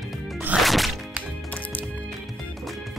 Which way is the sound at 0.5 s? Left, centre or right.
Centre.